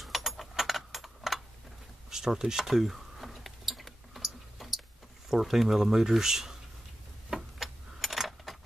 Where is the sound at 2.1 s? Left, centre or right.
Centre.